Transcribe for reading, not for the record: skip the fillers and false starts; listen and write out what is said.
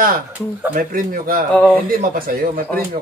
May premyo ka. Oo. Hindi mapasayo, may premyo.